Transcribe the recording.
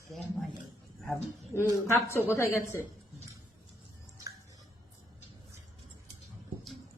ভাবছো কোথায় গেছে?